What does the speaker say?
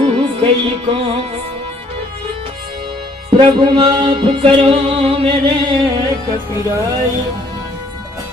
कई को। प्रभु माफ करो मेरे कपिराई।